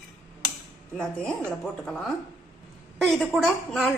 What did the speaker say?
எல்லாத்தையும் இதில் போட்டுக்கலாம். இப்போ இது கூட 4.